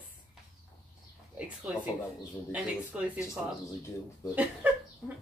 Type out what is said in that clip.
Exclusive. I thought that was ridiculous. An exclusive club. It was a guild, but.